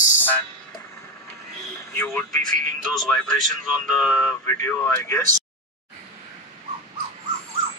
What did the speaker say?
And you would be feeling those vibrations on the video, I guess.